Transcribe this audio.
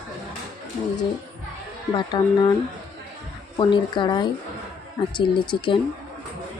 এই যে বাটার নান, পনির কড়াই আর চিলি চিকেন।